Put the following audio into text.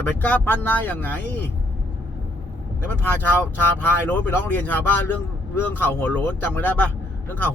ไปกล้าปั้นหน้ายังไง แล้วมันพาชาวพายโล้นไปร้องเรียนชาวบ้านเรื่องข่าวหัวโล้นจำกันได้ปะเรื่องข่าว